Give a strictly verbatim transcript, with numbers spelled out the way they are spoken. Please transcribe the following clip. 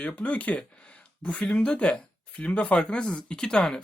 Yapılıyor ki bu filmde de filmde farkındaysanız iki tane.